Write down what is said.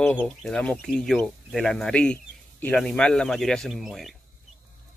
Ojo, le da moquillo de la nariz y el animal la mayoría se muere.